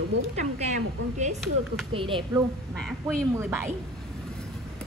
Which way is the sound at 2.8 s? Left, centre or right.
Centre.